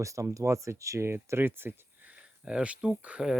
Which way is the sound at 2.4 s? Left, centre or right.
Centre.